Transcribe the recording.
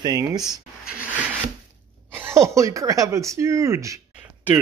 Things. Holy crap, it's huge. Dude,